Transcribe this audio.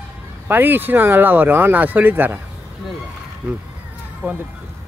பழகிச்சுன்னா நல்லா வரும், நான் சொல்லித்தரேன். இல்லை இல்லை, ம். இப்போ வந்துடுச்சு.